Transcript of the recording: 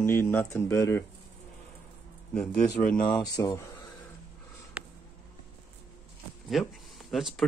Need nothing better than this right now. So yep, that's pretty.